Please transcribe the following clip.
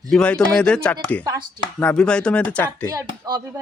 বিবাহিত মেয়েদের 4টি। 5টি। না, বিবাহিত মেয়েদের 4টে। আর অবিবাহিত।